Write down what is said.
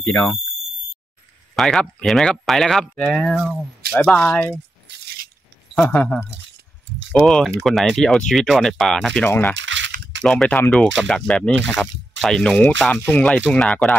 พี่น้อง ไปครับ เห็นไหมครับ ไปแล้วครับ แล้ว บ๊ายบาย โอ้ คนไหนที่เอาชีวิตรอดในป่านะพี่น้องนะ ลองไปทำดูกับดักแบบนี้นะครับ ใส่หนูตามทุ่งไร่ทุ่งนาก็ได้